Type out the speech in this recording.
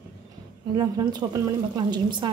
அதெல்லாம் friends, open பண்ணி பார்க்கலாம். 5 நிமிஷம்.